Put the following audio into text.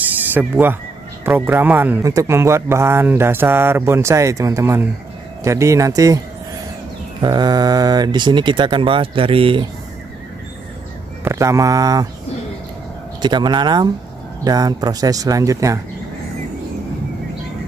Sebuah programan untuk membuat bahan dasar bonsai teman-teman. Jadi nanti di sini kita akan bahas dari pertama ketika menanam dan proses selanjutnya.